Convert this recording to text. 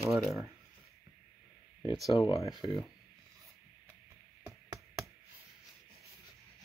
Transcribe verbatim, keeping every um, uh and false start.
Whatever. It's a waifu.